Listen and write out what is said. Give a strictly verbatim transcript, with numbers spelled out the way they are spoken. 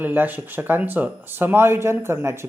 शिक्षकांचं समायोजन करण्याची.